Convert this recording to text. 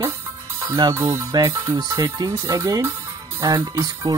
Now go back to settings again and scroll.